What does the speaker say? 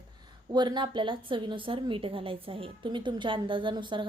वरनं आपल्याला चवीनुसार मीठ घालायचं आहे. तुम्ही तुमच्या अंदाजानुसार.